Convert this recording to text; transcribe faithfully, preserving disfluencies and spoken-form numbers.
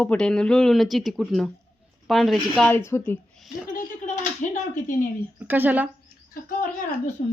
पोपट्याने लोळून चिती कुठनं पांढऱ्याची काळीच होती. इकडे तिकडे वाट हिंडाव किती नेवी. कशाला? कवर घरात बसून.